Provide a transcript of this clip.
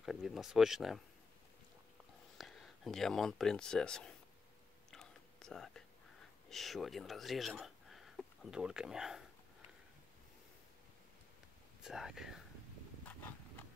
Как видно, сочная. Диамонд Принцесс. Так, еще один разрежем дольками. Так.